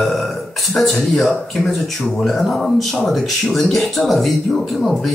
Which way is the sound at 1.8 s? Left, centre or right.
Centre.